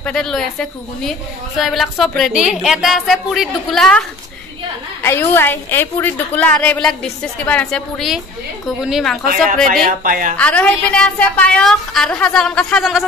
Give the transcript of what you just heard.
Pedal লৈ আছে ঘুগুনি। চ' এইবিলাক চব ৰেডি। এটা আছে পুৰিত দুকুলা, আয়ু আই, এই পুৰিত দুকুলা আৰু এইবিলাক ডিছ চিছ কিবা আছে, পুৰি, ঘুগুনি, মাংস চব ৰেডি। আৰু সেইপিনে আছে পায়স আৰু সাজান।